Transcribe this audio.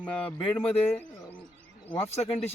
बेडमध्ये वापसा कंडिशन.